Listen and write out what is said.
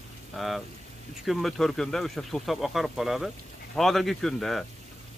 3 kunmi, 4 kunda o'sha suvsab oqarib qoladi. Hozirgi kunda.